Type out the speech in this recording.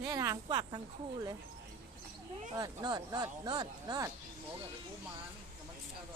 เนี่ยหางกวักทั้งคู่เลย เนิดเนิดเนิดเนิดเนิด บอกอย่าไปอุ้มมันมัน